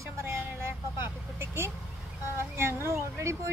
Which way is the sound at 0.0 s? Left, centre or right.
Right.